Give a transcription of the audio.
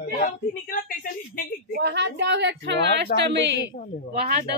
निकलत कैसे नहीं? वहाँ जाओ एक ठो लास्ट में, वहाँ।